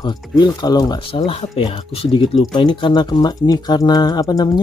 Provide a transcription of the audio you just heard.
Hot Wheel kalau nggak salah apa ya, aku sedikit lupa. Ini karena apa namanya?